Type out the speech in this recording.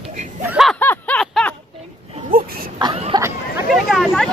Whoosh. I could have gotten.